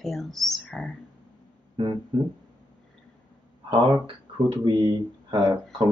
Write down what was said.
Feels her. How could we have